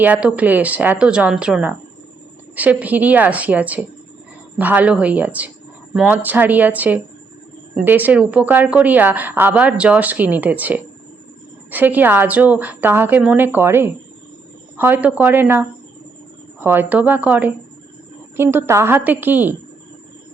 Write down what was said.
এত ক্লেশ, এত যন্ত্রণা। সে ফিরিয়া আসিয়াছে, ভালো হইয়াছে, মদ ছাড়িয়াছে, দেশের উপকার করিয়া আবার যশ কিনিতেছে। সে কি আজও তাহাকে মনে করে? হয়তো করে না, হয়তো বা করে, কিন্তু তাহাতে কি?